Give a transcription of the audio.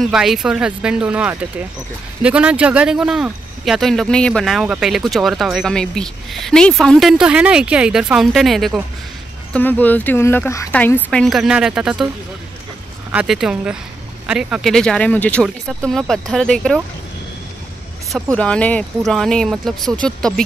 Wife और husband दोनों आते थे। देखो ना जगह देखो ना, या तो इन लोग ने ये बनाया होगा पहले, कुछ और था होगा मे बी। नहीं, फाउंटेन तो है ना, एक क्या इधर फाउंटेन है देखो। तो मैं बोलती हूँ उन लोग का टाइम स्पेंड करना रहता था तो आते थे होंगे। अरे अकेले जा रहे हैं मुझे छोड़ के। सब तुम लोग पत्थर देख रहे हो, सब पुराने पुराने, मतलब सोचो तभी।